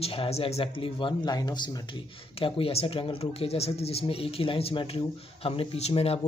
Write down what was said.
Has exactly one line of symmetry. क्या कोई ऐसा ट्रायंगल ड्रॉ किया जा सकता है जिसमें एक ही लाइन सिमेट्री हो? हमने पीछे मैंने आपको